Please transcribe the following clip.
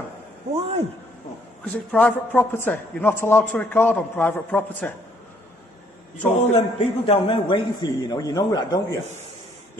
Why? Because it's private property. You're not allowed to record on private property. You've got all them people down there waiting for you, you know that, don't you?